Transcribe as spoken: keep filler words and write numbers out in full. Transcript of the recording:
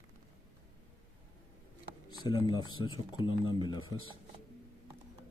Selam lafzı çok kullanılan bir lafız.